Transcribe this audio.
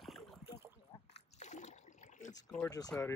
It's gorgeous out here.